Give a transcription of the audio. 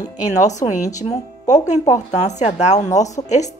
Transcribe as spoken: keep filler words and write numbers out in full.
Em nosso íntimo, pouca importância dá ao nosso exterior.